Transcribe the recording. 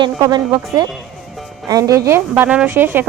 Comment বক্সে। And এই যে বানানো শেষ। এখন।